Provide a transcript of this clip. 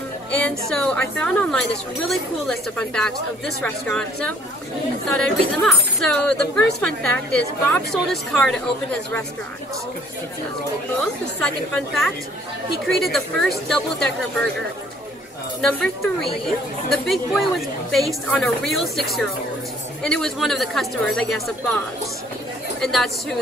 And so I found online this really cool list of fun facts of this restaurant, so I thought I'd read them off. So the first fun fact is Bob sold his car to open his restaurant. That's pretty cool. The second fun fact, he created the first double-decker burger. Number 3, the Big Boy was based on a real 6-year-old. And it was one of the customers, I guess, of Bob's. And that's who